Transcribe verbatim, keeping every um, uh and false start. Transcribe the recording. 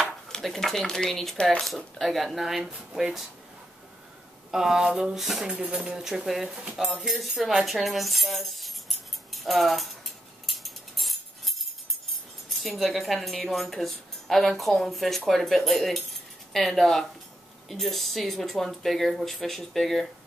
They contain three in each pack, so I got nine weights. Uh, those seem to have been doing the trick lately. Uh, here's for my tournaments, guys. Uh, seems like I kinda need one because I've been culling fish quite a bit lately, and uh, it just sees which one's bigger, which fish is bigger.